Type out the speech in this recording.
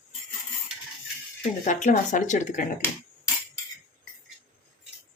இப்போ இந்த தட்டில் நான் சலிச்சு எடுத்துக்கிறேன் எல்லாத்தையும்.